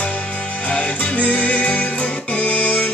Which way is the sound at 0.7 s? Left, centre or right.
Left.